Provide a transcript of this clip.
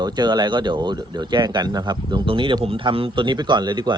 เจออะไรก็เดี๋ยวแจ้งกันนะครับ ตรงนี้เดี๋ยวผมทำตัวนี้ไปก่อนเลยดีกว่า